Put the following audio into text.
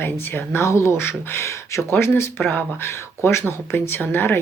Пенсія. Наголошую, що кожна справа кожного пенсіонера.